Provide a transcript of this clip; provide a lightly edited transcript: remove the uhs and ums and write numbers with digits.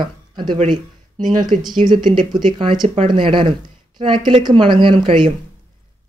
അതുവഴി നിങ്ങൾക്ക് ജീവിതത്തിന്റെ പുതിയ കാഴ്ചപ്പാട് നേടാനും ട്രാക്കിലേക്ക് മടങ്ങാനും കഴിയും.